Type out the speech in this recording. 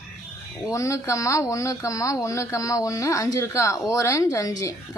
1 கம்மா 1 கம்மா 1 கம்மா 1 5 இருக்கா? ஓரஞ்சு 5.